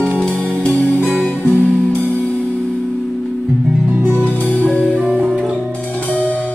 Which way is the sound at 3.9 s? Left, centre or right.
Right.